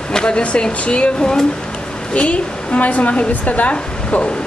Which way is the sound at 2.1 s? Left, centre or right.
Left.